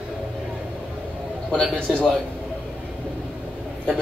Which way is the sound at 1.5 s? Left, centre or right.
Centre.